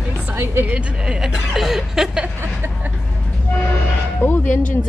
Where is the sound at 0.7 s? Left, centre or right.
Centre.